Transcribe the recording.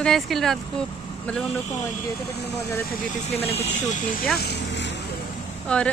तो गाइस कल रात को मतलब हम लोग पहुंच गए थे, बट मैं बहुत ज़्यादा थक गई थी इसलिए मैंने कुछ शूट नहीं किया। और।